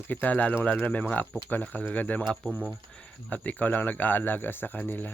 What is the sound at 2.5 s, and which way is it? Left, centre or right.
Speech, right.